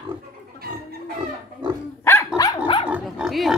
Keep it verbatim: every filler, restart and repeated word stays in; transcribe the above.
Laki.